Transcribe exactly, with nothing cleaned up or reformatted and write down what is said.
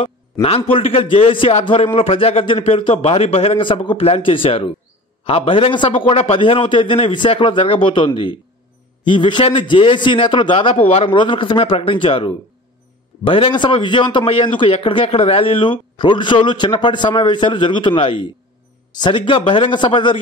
Non political JAC ఆధ్వర్యంలో ప్రజాగర్జన పేరుతో భారీ బహిరంగ సభకు ప్లాన్ చేశారు. ఆ బహిరంగ సభ కూడా పదిహేనవ తేదీనే విశాఖలో జరగబోతోంది. ఈ విషయాన్ని జేఏసీ నేతలు దాదాపు వారం రోజుల క్రితమే ప్రకటించారు. బహిరంగ సభ విజయవంతమయ్యేందుకు ఎక్కడికెక్కడ ర్యాలీలు, రోడ్డు షోలు, చిన్నపాటి సమావేశాలు జరుగుతున్నాయి. సరిగ్గా బహిరంగ సభ జరిగే